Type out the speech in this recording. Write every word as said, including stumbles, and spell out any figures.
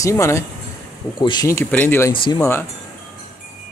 Cima, né? O coxinho que prende lá em cima lá.